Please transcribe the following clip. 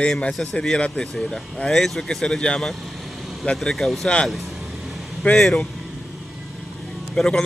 Esa sería la tercera. A eso es que se le llaman las tres causales. Pero cuando